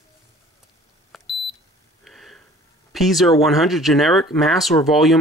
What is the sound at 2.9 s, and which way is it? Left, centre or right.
Speech, centre.